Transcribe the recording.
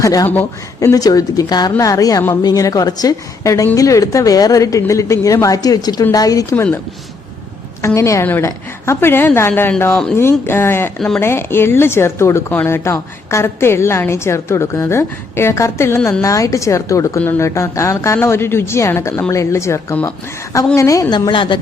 തരാമോ എന്ന് ചോദിക്കും. കാരണം അറിയാം മമ്മി ഇങ്ങനെ കുറച്ച് എവിടെയെങ്കിലും എടുത്ത് വേറൊരു ടിന്നിലിട്ട് ഇങ്ങനെ മാറ്റി വെച്ചിട്ടുണ്ടായിരിക്കുമെന്ന്. അങ്ങനെയാണ് ഇവിടെ. അപ്പോഴേ എന്താണ്ട് കണ്ടോ, ഇനി നമ്മുടെ എള്ള് ചേർത്ത് കൊടുക്കുവാണ് കേട്ടോ. കറുത്ത എള്ളാണ് ഈ ചേർത്ത് കൊടുക്കുന്നത്. കറുത്ത എള്ള് നന്നായിട്ട് ചേർത്ത് കൊടുക്കുന്നുണ്ട് കേട്ടോ. കാരണം ഒരു രുചിയാണ് നമ്മൾ എള്ള് ചേർക്കുമ്പോൾ. അങ്ങനെ നമ്മൾ അതൊക്കെ.